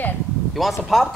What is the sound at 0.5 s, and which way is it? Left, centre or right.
Speech, centre.